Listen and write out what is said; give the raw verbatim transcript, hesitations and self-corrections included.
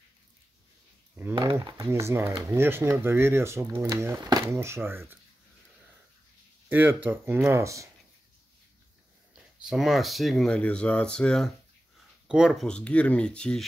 Ну, не знаю, внешнего доверия особого не внушает. Это у нас сама сигнализация. Корпус герметичный.